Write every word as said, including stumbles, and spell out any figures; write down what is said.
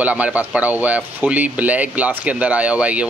वाला हमारे पास पड़ा हुआ है, fully black glass के अंदर आया हुआ है ये।